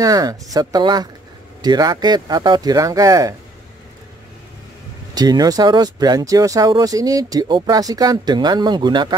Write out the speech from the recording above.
Setelah dirakit atau dirangkai, dinosaurus Brachiosaurus ini dioperasikan dengan menggunakan